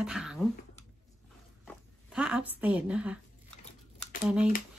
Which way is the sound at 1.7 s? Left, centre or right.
Centre.